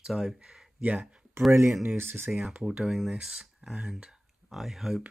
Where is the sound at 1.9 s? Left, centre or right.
Right.